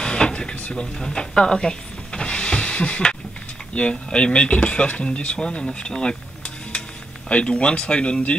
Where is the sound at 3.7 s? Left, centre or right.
Left.